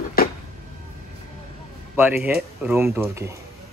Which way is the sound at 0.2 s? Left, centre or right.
Left.